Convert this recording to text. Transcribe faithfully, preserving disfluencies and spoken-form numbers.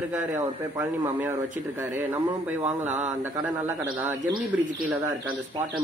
இருக்காரு, அவர் பேர் பழனி மாமியா, அவர் வச்சிட்டு இருக்காரு. நம்மளும் போய் வாங்கலாம். அந்த கடை நல்ல கடை தான். ஜெமினி பிரிட்ஜ் கீழே தான் இருக்கு அந்த ஸ்பாட்டை.